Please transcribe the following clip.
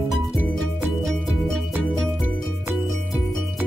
(no speech)